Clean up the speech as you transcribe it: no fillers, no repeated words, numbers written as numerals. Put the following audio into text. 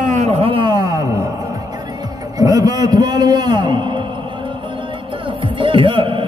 Halol. Rifat polvon. Ya.